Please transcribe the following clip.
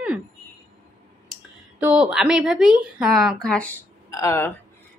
তো আমি এভাবেই ঘাস।